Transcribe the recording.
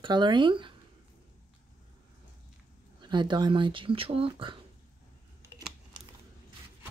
Coloring. And I dye my gym chalk.